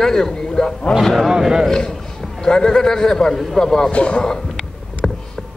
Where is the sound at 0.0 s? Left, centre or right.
Centre.